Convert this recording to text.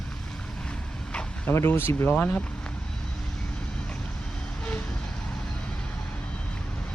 เรามาดู10 ล้อนะครับ